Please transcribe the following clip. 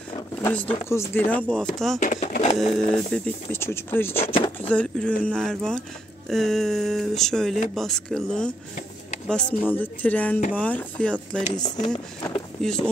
109 lira. Bu hafta bebek ve çocuklar için çok güzel ürünler var. Şöyle baskılı basmalı tren var. Fiyatları ise 110.